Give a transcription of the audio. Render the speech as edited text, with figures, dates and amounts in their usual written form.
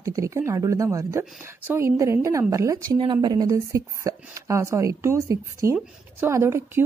43க்கு நடுவில் தான் வருது. ஸோ இந்த ரெண்டு நம்பரில் சின்ன நம்பர் என்னது? 6, sorry, 216. So அதோட.